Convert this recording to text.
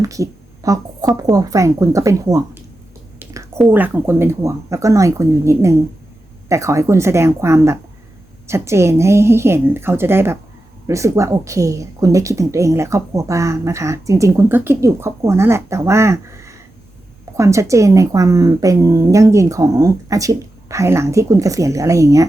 คิด เพราะครอบครัวแฟนคุณก็เป็นห่วง คู่รักของคุณเป็นห่วง แล้วก็นอยคุณอยู่นิดนึง แต่ขอให้คุณแสดงความแบบชัดเจนให้เห็นเขาจะได้แบบรู้สึกว่าโอเค คุณได้คิดถึงตัวเองและครอบครัวบ้างนะคะ จริง ๆ คุณก็คิดอยู่ครอบครัวนั่นแหละ แต่ว่า ความชัดเจนในความเป็นยั่งยืนของอาชีพภายหลังที่คุณเกษียณหรืออะไรอย่างเงี้ย